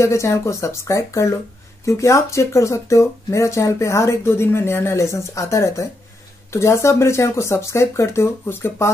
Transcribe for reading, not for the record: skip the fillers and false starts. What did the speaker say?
के चैनल को सब्सक्राइब कर लो, क्योंकि आप चेक कर सकते हो मेरा चैनल पे हर एक दो दिन में नया नया लेसन आता रहता है। तो जैसा आप मेरे चैनल को सब्सक्राइब करते हो उसके पास।